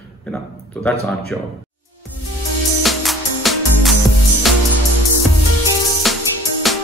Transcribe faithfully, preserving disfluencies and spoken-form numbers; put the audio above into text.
You know, so that's our job.